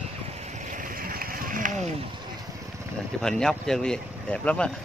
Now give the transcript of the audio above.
Chụp hình nhóc chứ quý vị, đẹp lắm á.